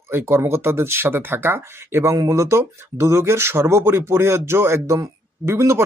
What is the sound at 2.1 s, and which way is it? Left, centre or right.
Speech, right.